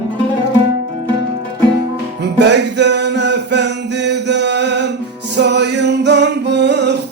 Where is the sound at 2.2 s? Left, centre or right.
Right.